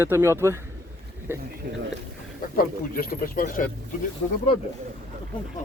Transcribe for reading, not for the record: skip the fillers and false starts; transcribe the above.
Te miotły? Jak pan pójdziesz, to będziesz pan szedł do Zabrodzia.